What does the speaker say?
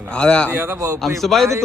അതെ, അംസുബായി ഇത്.